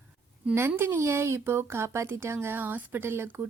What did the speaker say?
நந்தினியை இப்போ காப்பாத்திட்டாங்க. ஹாஸ்பிட்டலில்.